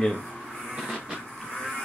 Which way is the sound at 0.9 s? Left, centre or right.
Centre.